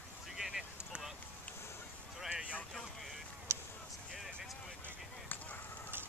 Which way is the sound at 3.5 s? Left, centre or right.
Right.